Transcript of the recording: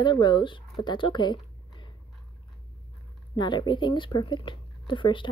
Another rose, but that's okay. Not everything is perfect the first time.